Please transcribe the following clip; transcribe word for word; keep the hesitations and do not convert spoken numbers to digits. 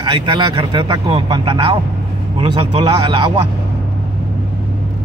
Ahí está la carretera, está como empantanado. Bueno, saltó la, la agua.